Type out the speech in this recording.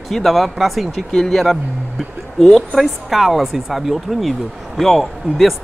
Aqui dava pra sentir que ele era outra escala, assim, sabe? Outro nível. E ó, em destaque.